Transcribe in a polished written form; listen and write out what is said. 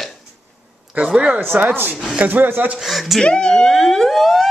Because we are such.